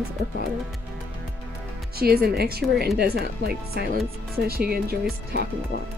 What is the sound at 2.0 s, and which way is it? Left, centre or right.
Speech, right.